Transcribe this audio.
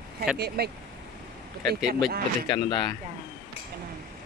ខេត្តកេបិច ខេត្តកេបិចប្រទេសកាណាដា ចាកណា។